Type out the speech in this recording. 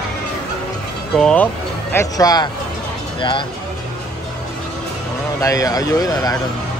Co-op Extra. Dạ. Đó, đây ở dưới là đây.